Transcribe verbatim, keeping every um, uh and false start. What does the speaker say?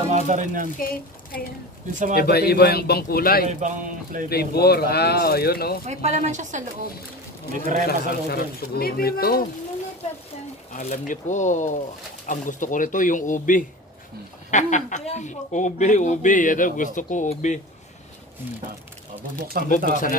Samada rin yan. Cake. Ayan. Yung samada rin yan. Iba-iba yung bang kulay. Iba-ibang flavor. Flavor. Ah, yun oh. May palaman siya sa loob. May krema sa loob yan. Sarap siguro nito. Alam niyo po, ang gusto ko rito yung ube. Ube, ube. Yan ang gusto ko, ube. Ah, bubuksan kita. Bubuksan.